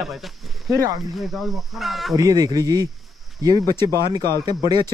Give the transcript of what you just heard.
और ये देख लीजिए, ये भी बच्चे बाहर निकालते हैं, बड़े अच्छे।